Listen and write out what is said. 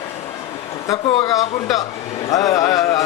తక్కువ కాకుండా.